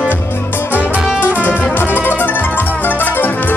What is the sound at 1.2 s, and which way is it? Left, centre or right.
Music, left.